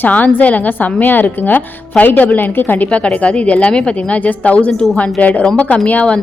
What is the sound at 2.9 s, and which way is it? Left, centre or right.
Speech, left.